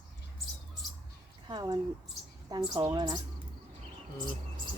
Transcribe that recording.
ข้าวมันตั้งท้องแล้วนะ อืม